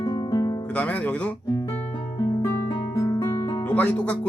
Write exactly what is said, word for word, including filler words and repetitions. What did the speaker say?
그 다음에 여기도 요까지 똑같고.